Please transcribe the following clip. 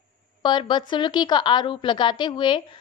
पर बदसलूकी का आरोप लगाते हुए।